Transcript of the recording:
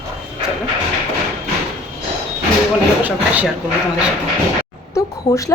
চলো সবটা শেয়ার করবো তোমাদের সাথে। তো খোসলা।